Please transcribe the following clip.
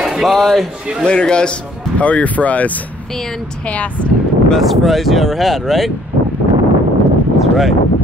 Bye. Later, guys. How are your fries? Fantastic. Best fries you ever had, right? That's right.